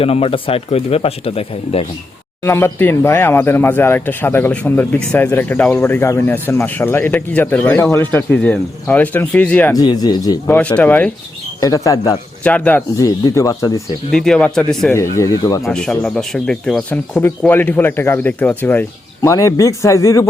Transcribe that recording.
নাম্বারটা সাইড করে দিবে, পাশেটা দেখাই। দেখেন। নাম্বার 3 ভাই, আমাদের মাঝে আর একটা সাদা কালো সুন্দর বিগ সাইজের একটা ডাবল বডি গাভী নিয়ে আসছেন মাশাআল্লাহ। এটা কি জাতের ভাই? এটা হলস্টার ফ্রিজিয়ান। Holstein Friesian. জি জি জি। বয়সটা ভাই? এটা 4 দাঁত। 4 দাঁত। জি, দ্বিতীয় বাচ্চা দিছে। দ্বিতীয় বাচ্চা দিছে। জি জি, দ্বিতীয় বাচ্চা দিছে। মাশাআল্লাহ, দর্শক দেখতে পাচ্ছেন খুবই কোয়ালিটিফুল একটা গাভী দেখতে পাচ্ছি ভাই। মানে বিগ সাইজের।